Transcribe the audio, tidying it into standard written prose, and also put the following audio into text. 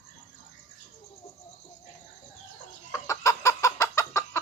(no speech)